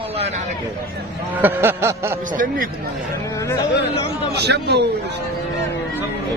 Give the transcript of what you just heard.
والله أنا على كده مستنيكم. شبوا.